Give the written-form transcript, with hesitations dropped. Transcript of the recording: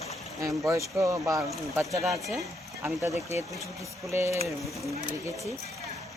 বয়স্ক বা বাচ্চারা আছে, আমি তাদেরকে তুলসীবতী স্কুলে রেখেছি।